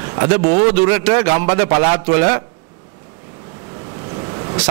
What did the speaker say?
අද බොහෝ දුරට ගම්බද පළාත්වල.